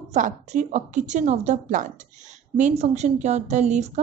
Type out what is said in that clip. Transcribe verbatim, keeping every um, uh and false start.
Factory और kitchen of the plant. Main function क्या होता है लीफ का?